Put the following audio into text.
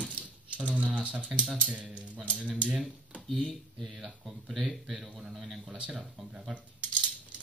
Son unas sargentas que, bueno, vienen bien y las compré, pero bueno, no vienen con la sierra, las compré aparte.